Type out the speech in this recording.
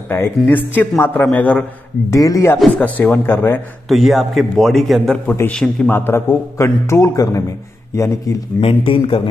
है। एक निश्चित मात्रा में अगर डेली आप इसका सेवन कर रहे हैं तो ये आपके बॉडी के अंदर पोटेशियम की मात्रा को कंट्रोल करने में, यानी कि मेंटेन करने।